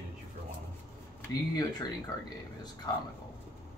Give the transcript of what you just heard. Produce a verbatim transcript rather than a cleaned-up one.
You for one of them. The Yu-Gi-Oh! Trading card game is comical.